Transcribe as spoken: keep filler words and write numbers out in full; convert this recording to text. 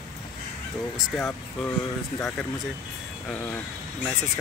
तो उस पर आप जाकर मुझे मैसेज।